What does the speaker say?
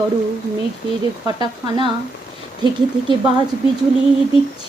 মেঘের ঘটাখানা, থেকে থেকে বাজ বিজুলি দিচ্ছে।